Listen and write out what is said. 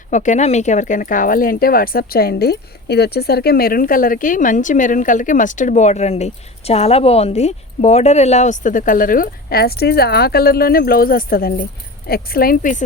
ఓకేనా? మీకు ఎవరికైనా కావాలి అంటే వాట్సాప్ చేయండి. ఇది వచ్చేసరికి మెరూన్ కలర్కి, మంచి మెరూన్ కలర్కి మస్టర్డ్ బార్డర్ అండి. చాలా బాగుంది. బార్డర్ ఎలా వస్తుంది కలరు యాస్టీజ్ ఆ కలర్లోనే బ్లౌజ్ వస్తుందండి. Excellent pieces.